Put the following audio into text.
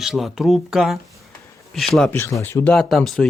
Пішла трубка. Пішла, пішла сюди, там стоїть.